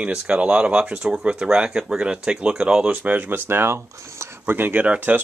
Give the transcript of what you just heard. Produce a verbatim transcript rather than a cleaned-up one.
It's got a lot of options to work with the racket. We're gonna take a look at all those measurements now. We're gonna get our test.